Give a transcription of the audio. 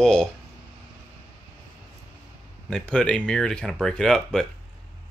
Wall. And they put a mirror to kind of break it up, but